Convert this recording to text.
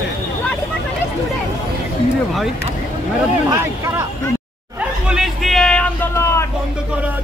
ল ডিপার্টমেন্টের স্টুডেন্ট। কি রে ভাই, পুলিশ দিয়ে আন্দোলন বন্ধ করা।